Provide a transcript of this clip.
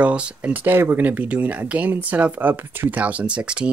And today we're going to be doing a gaming setup of 2016.